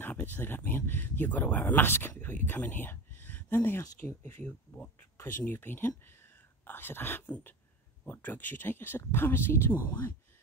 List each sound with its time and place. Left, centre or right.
0.0 s speech: left
5.5 s speech: left